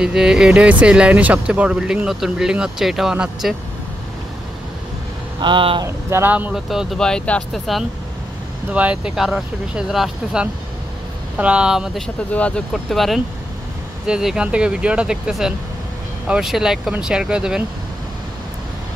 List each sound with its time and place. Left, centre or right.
0.0 s speech: centre
5.4 s speech: right
6.0 s speech: right
6.5 s speech: centre
7.0 s speech: centre
7.5 s speech: centre
8.7 s speech: centre
12.3 s speech: centre
12.9 s speech: centre
14.0 s speech: centre